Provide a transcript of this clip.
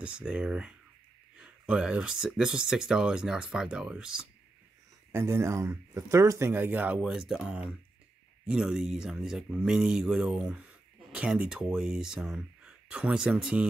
This there. Oh yeah, this was $6, now it's $5. And then the third thing I got was the you know, these like mini little candy toys, 2017.